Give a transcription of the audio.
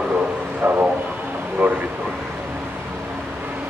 এবং গর্বিত।